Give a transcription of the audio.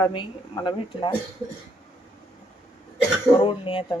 मला भेटला रोडने येता.